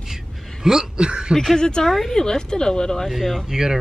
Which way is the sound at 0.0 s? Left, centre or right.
Centre.